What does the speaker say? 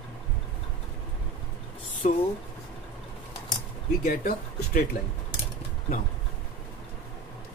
So we get a straight line. Now.